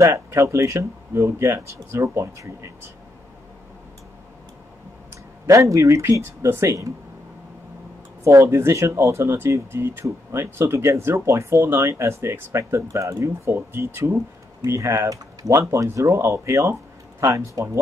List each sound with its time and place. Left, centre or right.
0.0 s speech: right
5.5 s speech: right
8.2 s speech: right
14.8 s speech: right